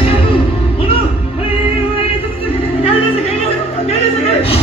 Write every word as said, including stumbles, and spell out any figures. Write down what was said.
অনু।